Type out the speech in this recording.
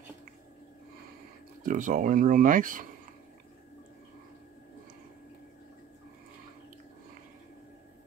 Those all in real nice.